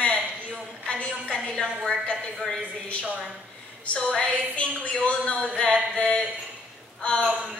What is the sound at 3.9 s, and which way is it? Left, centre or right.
Speech, centre.